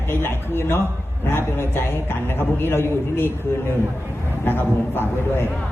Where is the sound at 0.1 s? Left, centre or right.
Left.